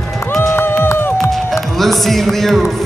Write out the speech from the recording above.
And Lucy Liu.